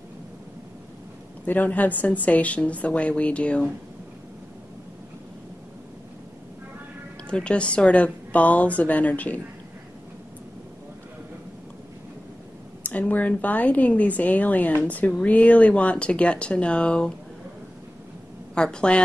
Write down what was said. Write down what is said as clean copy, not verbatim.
They don't have sensations the way we do. They're just sort of balls of energy. And we're inviting these aliens who really want to get to know our planet.